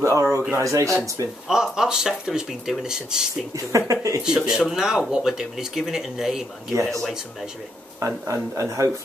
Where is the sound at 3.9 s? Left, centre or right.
Right.